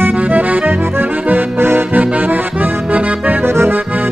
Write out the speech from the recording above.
(no speech)